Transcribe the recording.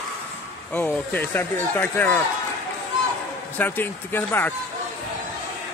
Oh, okay, something like that. Something to get back.